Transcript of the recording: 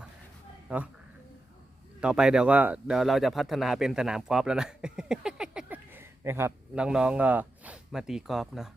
เนาะ ต่อไปเดี๋ยวเราจะพัฒนาเป็นสนามกอล์ฟแล้วนะ นะครับ น้องๆก็ มาตีกอล์ฟเนาะ